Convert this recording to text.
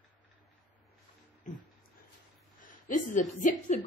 This is a Zip the